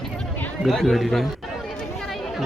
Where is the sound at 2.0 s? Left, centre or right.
Centre.